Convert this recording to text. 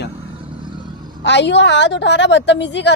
आइयो हाथ उठा रहा, बदतमीजी कर।